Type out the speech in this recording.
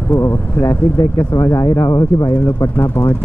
वो ट्रैफिक देख के समझ आ ही रहा होगा कि भाई हम लोग पटना पहुंच।